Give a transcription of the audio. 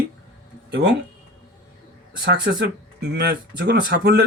এবং সাকসেসের, যে কোনো সাফল্যের।